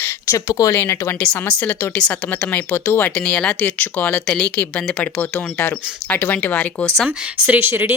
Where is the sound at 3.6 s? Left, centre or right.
Left.